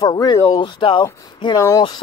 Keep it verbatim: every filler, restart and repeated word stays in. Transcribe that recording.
For reals, though, you know.